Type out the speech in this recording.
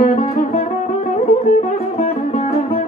(no speech)